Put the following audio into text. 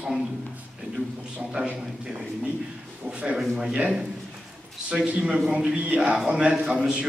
32. Les deux pourcentages ont été réunis pour faire une moyenne, ce qui me conduit à remettre à M.